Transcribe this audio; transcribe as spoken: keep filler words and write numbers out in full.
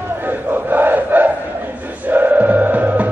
Tylko K S Beskid liczy się.